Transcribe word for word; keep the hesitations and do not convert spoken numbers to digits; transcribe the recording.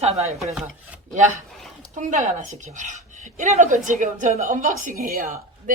잖아요. 그래서 야, 통닭 하나씩 해봐라. 이래놓고 지금 저는 언박싱 해요. 네.